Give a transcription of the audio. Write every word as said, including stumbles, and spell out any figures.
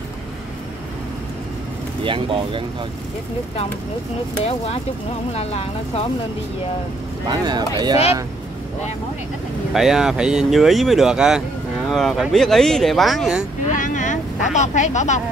Chị ăn bò ăn thôi. Chết nước trong, nước nước béo quá chút nữa không la làng nó xóm lên đi giờ. Bán là phải phải phải như ý mới được à, phải biết ý để bán hả? Chưa ăn hả? Bỏ bọc hay bỏ bọc.